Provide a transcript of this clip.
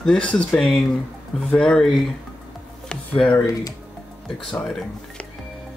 This has been very, very exciting.